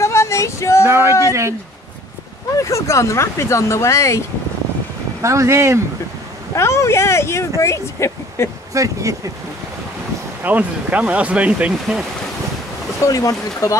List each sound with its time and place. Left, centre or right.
0.0 s female singing: left
0.8 s speech: right
2.5 s speech: left
5.2 s speech: right
6.5 s speech: left
8.7 s speech: right
10.4 s speech: centre
13.0 s speech: left